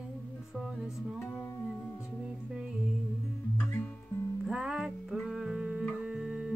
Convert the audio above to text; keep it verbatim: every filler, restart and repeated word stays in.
For this moment to be free. Blackbird.